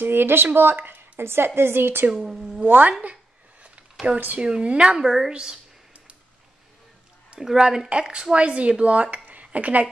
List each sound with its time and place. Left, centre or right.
0.0 s a woman's voice: right
2.1 s speech: centre
2.6 s speech: right
4.4 s speech: centre
5.0 s a woman's voice: centre
7.3 s speech: centre; by 9.8 s right